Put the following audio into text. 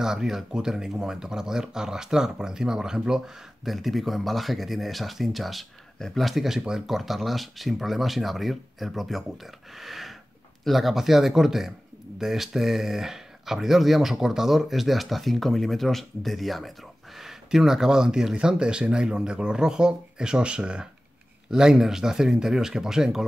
Abrir el cúter en ningún momento, para poder arrastrar por encima, por ejemplo, del típico embalaje que tiene esas cinchas plásticas y poder cortarlas sin problemas, sin abrir el propio cúter. La capacidad de corte de este abridor, digamos, o cortador, es de hasta 5 milímetros de diámetro. Tiene un acabado antideslizante, ese nylon de color rojo, esos liners de acero interiores que poseen color